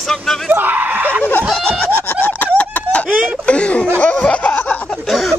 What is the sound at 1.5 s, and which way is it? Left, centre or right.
Speech, centre.